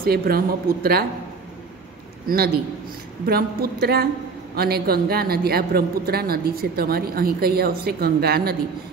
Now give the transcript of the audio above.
બ્રહ્મપુત્રા નદી. બ્રહ્મપુત્રા અને ગંગા નદી. આ બ્રહ્મપુત્રા નદી છે તમારી, અહીં કઈ આવશે? ગંગા નદી.